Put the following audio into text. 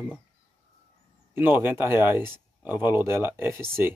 E R$ 90 é o valor dela FC.